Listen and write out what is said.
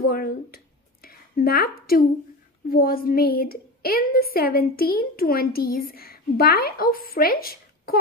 World. Map 2 was made in the 1720s by a French